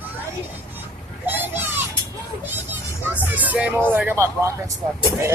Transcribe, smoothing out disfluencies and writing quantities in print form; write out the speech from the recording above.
It's the same old I got my Bronco stuff.